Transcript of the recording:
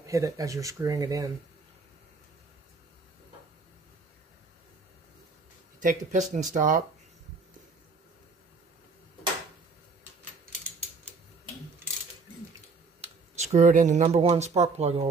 Hit it as you're screwing it in. Take the piston stop, screw it in the number one spark plug hole.